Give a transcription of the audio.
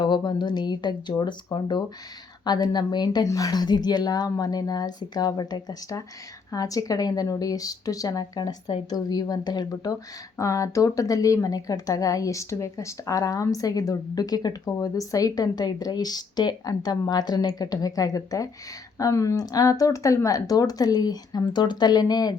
ತೊಗೊಬಂದು ನೀಟಾಗಿ ಜೋಡಿಸ್ಕೊಂಡು ಅದನ್ನು ಮೇಂಟೈನ್ ಮಾಡೋದಿದೆಯಲ್ಲ ಮನೇನ, ಸಿಕ್ಕಾಪಟ್ಟೆ ಕಷ್ಟ. ಆಚೆ ಕಡೆಯಿಂದ ನೋಡಿ ಎಷ್ಟು ಚೆನ್ನಾಗಿ ಕಾಣಿಸ್ತಾ ಇತ್ತು ವ್ಯೂ ಅಂತ ಹೇಳ್ಬಿಟ್ಟು. ತೋಟದಲ್ಲಿ ಮನೆ ಕಟ್ಟಿದಾಗ ಎಷ್ಟು ಬೇಕಷ್ಟು ಆರಾಮ್ಸಾಗಿ ದೊಡ್ಡಕ್ಕೆ ಕಟ್ಕೋಬೋದು. ಸೈಟ್ ಅಂತ ಇದ್ದರೆ ಇಷ್ಟೇ ಅಂತ ಮಾತ್ರನೇ ಕಟ್ಟಬೇಕಾಗುತ್ತೆ. ತೋಟದಲ್ಲಿ ನಮ್ಮ ತೋಟದಲ್ಲೇ.